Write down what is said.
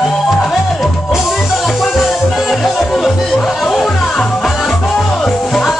A ver, un grito a la cuenta de tres. A la una, a las dos, a